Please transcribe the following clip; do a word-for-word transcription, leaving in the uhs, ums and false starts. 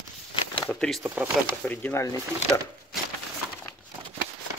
Это триста процентов оригинальный фильтр.